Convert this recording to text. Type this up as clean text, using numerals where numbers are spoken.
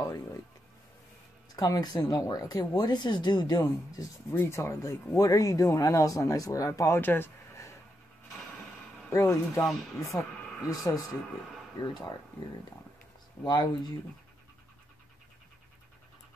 Like, it's coming soon, don't worry. Okay, what is this dude doing? Just retard. Like, what are you doing? I know it's not a nice word. I apologize. Really, you dumb. You're so stupid. You're retarded. You're a dumb. Why would you?